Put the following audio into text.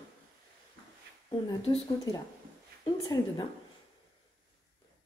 On a de ce côté-là une salle de bain.